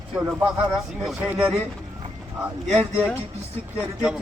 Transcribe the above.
Şöyle bakarak ve şeyleri, yerdeki pislikleri de.